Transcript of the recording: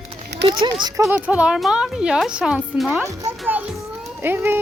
Bütün çikolatalar mavi ya şansına. Evet.